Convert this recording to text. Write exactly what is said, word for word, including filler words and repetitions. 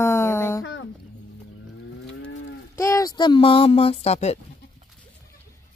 Here they come. There's the mama. Stop it.